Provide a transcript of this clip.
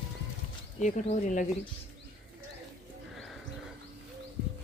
ये कटोरी लग रही।